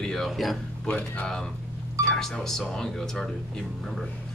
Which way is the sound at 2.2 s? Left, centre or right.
Centre.